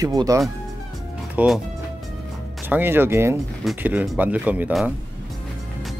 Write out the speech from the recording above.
보다 더 창의적인 물키를 만들 겁니다.